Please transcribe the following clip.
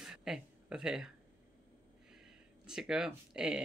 네, 보세요. 지금 예.